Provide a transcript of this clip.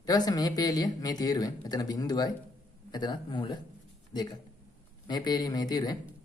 ඊට පස්සේ මේ පේලිය මේ තීරුවෙන් මෙතන බිංදුවයි, මෙතනත් මූල 2යි. මේ පේලිය මේ තීරුවෙන්.